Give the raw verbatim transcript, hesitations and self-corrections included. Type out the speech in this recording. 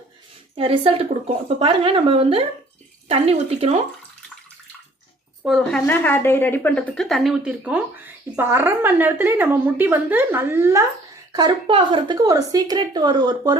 Result கொடுக்கும். இப்போ பாருங்கள், நம்ம வந்து தண்ணி ஊற்றிக்கிறோம். ஒரு henna hair dye ready பண்ணுறதுக்கு தண்ணி ஊற்றிருக்கோம். இப்போ அரை மணி நேரத்துலேயே நம்ம முடி வந்து நல்லா கருப்பாகிறதுக்கு ஒரு சீக்ரெட் ஒரு ஒரு பொருள்.